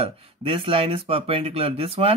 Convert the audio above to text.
This line is perpendicular this one.